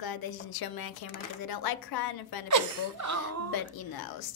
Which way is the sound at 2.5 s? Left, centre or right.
Right.